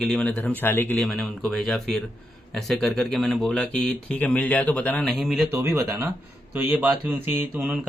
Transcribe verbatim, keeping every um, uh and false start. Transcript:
के लिए मैंने धर्मशाले के लिए मैंने उनको भेजा। फिर ऐसे कर करके मैंने बोला कि ठीक है, मिल जाए तो बताना, नहीं मिले तो भी बताना। तो ये बात हुई उनसे, तो उन्होंने।